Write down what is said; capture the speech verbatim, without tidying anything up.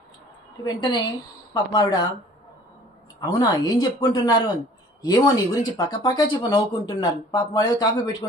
వెంటనే పాపం ఆవిడ, అవునా ఏం చెప్పుకుంటున్నారు అని. ఏమో నీ గురించి పక్క పక్క చెప్పు నవ్వుకుంటున్నారు. పాపం వాడు ఏదో కాఫీ పెట్టుకుంటున్నారు.